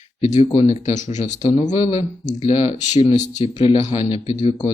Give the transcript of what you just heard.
Підвіконник теж вже встановили. Для щільності прилягання підвіконника.